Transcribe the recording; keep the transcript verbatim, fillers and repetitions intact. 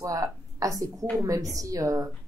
Soit assez court, même si euh,